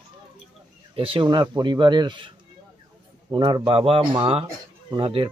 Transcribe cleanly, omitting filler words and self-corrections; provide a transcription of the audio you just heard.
এসে ওনার পরিবারের ওনার বাবা মা ওনাদের।